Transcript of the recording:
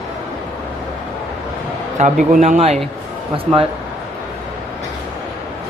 Sabi ko na nga eh, mas.